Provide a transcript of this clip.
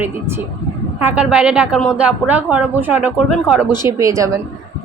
দিচ্ছি। ঢাকার বাইরে, ঢাকার মধ্যে আপুরা ঘরে বসে অর্ডার করবেন, ঘরে বসেই পেয়ে যাবেন।